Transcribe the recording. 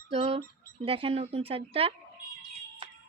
তো দেখেন নতুন ছাদটা।